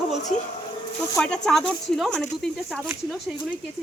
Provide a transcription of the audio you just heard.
বলছি। তো কয়টা চাদর ছিল, মানে দু তিনটে চাদর ছিল, সেইগুলোই কেচে।